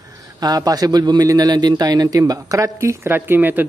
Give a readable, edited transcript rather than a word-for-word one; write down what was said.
Possible bumili na lang din tayo ng timba. Kratky method.